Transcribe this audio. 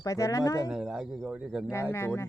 ไปแต่ละน้อย เพิ่นมาทันให้หลายคือเขาที่กันหลาย แม่นๆ โตน